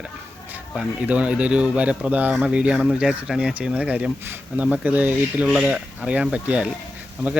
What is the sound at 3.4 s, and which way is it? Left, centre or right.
Speech, right.